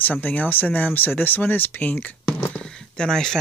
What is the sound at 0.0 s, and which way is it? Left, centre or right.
Speech, left.